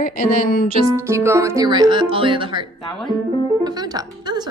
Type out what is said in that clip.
And then just keep going with your right all the way to the heart. That one? No, from the top. No, this one.